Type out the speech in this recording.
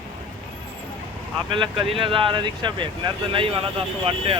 आपल्याला कलिना जायला रिक्षा भेटणार तर नाही, मला तर असं वाटतंय.